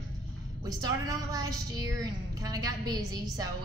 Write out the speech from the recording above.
We started on it last year and kind of got busy, so